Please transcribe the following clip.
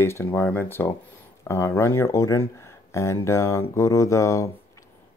Based environment. So run your Odin and go to the